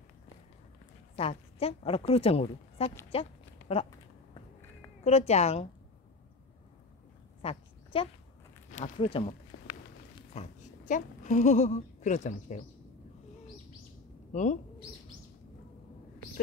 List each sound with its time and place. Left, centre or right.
1.1 s a woman's voice: left
3.1 s a sound: left
5.0 s speech: left
7.4 s a sound: left
8.7 s speech: left
10.3 s a woman's voice: left
14.3 s speech: left